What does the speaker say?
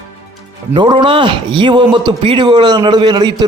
ನೋಡೋಣ ಇಒ ಮತ್ತು ಪಿಡಿಒಗಳ ನಡುವೆ ನಡೆಯುತ್ತಿರುವ.